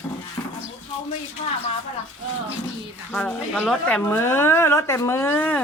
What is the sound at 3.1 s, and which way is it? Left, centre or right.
Speech, centre.